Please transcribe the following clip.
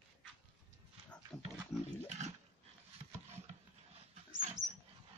ஆட்டம் பொறுக்க முடியல.